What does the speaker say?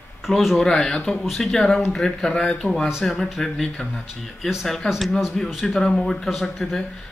Close हो रहा है या तो उसी के अराउंड ट्रेड कर रहा है, तो वहाँ से हमें ट्रेड नहीं करना चाहिए। ये सेल का सिग्नल्स भी उसी तरह हम अवॉइड कर सकते थे।